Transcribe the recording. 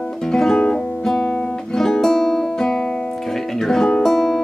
Okay, and your